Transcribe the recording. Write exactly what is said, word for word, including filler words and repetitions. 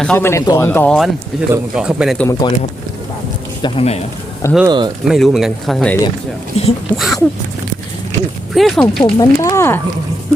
เข้าไปในตัวมังกร ไม่ใช่ตัวมังกร เข้าไปในตัวมังกรนะครับ จากทางไหนนะ เออไม่รู้เหมือนกันเข้าทางไหนเนี่ย เพื่อนของผมมันบ้า